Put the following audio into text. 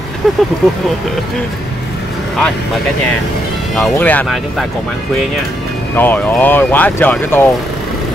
Thôi mời cả nhà. Rồi Quốc gia này chúng ta cùng ăn khuya nha. Trời ơi, quá trời cái tô.